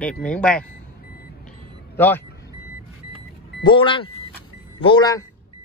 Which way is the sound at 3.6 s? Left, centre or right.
Centre.